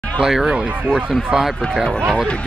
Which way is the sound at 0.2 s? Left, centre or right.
Centre.